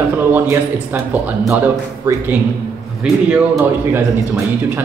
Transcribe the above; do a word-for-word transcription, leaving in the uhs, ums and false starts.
Time for another one. Yes, it's time for another freaking video. Now, if you guys are new to my YouTube channel,